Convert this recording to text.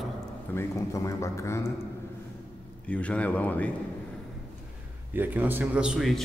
Também com um tamanho bacana. E o janelão ali. E aqui nós temos a suíte.